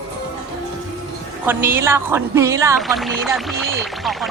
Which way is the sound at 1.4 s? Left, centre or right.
Centre.